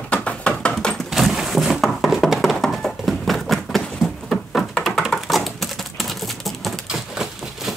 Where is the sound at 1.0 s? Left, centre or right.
Centre.